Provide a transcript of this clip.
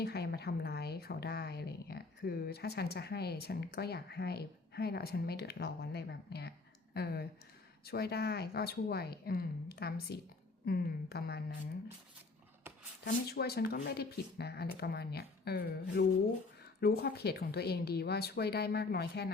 ใครมาทำร้ายเขาได้อะไรเงี้ย คือถ้าฉันจะให้ฉันก็อยากให้ ให้แล้วฉันไม่เดือดร้อนอะไรแบบเนี้ย เออ ช่วยได้ก็ช่วย ตามสิทธิ์ ประมาณนั้น ถ้าไม่ช่วยฉันก็ไม่ได้ผิดนะ อะไรประมาณเนี้ย เออ รู้ขอบเขตของตัวเองดีว่าช่วยได้มากน้อยแค่ไหน